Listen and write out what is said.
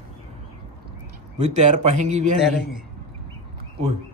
भाई तैर पाएंगी भी है नहीं? तैरेंगे। ओए।